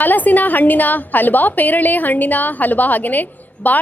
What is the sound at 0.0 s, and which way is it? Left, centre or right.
A woman's voice, left.